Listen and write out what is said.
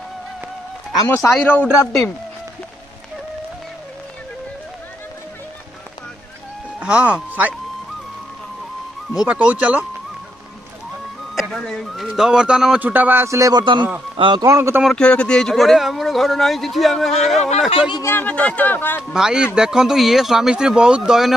ଆମ ସାଇର ଉଡ୍ରାଫ ଟିମ୍। ହଁ, ସାଇ ମୁଁ ପା କହୁଛି, ଚାଲ। ତ ବର୍ତ୍ତମାନ ଆମ ଛୁଟା ଭାଇ ଆସିଲେ। ବର୍ତ୍ତମାନ କଣ ତମର କ୍ଷୟକ୍ଷତି ହେଇଛି କୁଆଡେ? ଆମର ଘର ନାହିଁ କିଛି, ଆମେ ଅନାଥ। ଭାଇ ଦେଖନ୍ତୁ, ଇଏ ସ୍ୱାମୀ ସ୍ତ୍ରୀ ବହୁତ ଦୟନୀୟ।